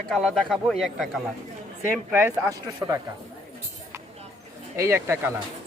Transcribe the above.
Colour দেখাবো, এই একটা colour, same price 800 টাকা। এই একটা কালার।